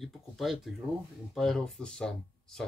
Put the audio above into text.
И покупает игру Empire of the Sun.